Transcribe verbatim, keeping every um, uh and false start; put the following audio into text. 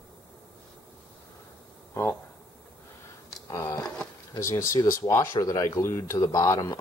Well, uh, as you can see, this washer that I glued to the bottom